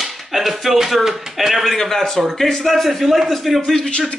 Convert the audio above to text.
and the filter and everything of that sort. Okay, so that's it. If you like this video, please be sure to